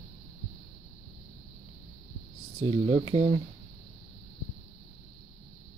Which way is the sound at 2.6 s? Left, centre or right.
Right.